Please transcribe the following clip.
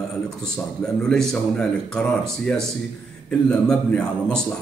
الاقتصاد، لأنه ليس هنالك قرار سياسي إلا مبني على مصلحة.